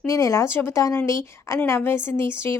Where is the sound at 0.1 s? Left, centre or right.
Left.